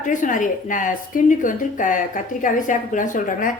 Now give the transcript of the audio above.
சொன்னார், நான் ஸ்கின்னுக்கு வந்து கத்திரிக்காவே சேர்க்கக்கூடாதுன்னு சொல்கிறாங்களே.